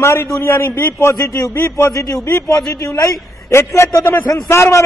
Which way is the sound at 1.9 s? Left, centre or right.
Left.